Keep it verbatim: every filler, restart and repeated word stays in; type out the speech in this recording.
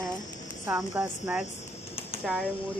शाम का स्नैक्स, चाय, मुढ़ी।